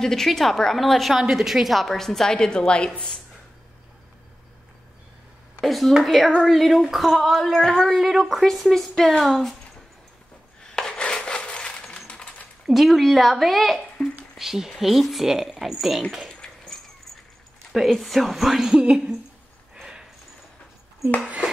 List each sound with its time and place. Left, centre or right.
0.0 s a woman's voice: centre
1.3 s a woman's voice: centre; by 2.9 s left
5.6 s a woman's voice: centre
10.6 s a sound: centre
12.6 s a woman's voice: centre
14.0 s speech: centre
14.3 s a woman's voice: centre
16.2 s a sound: centre
17.7 s a woman's voice: centre; by 19.1 s right
19.8 s a sound: centre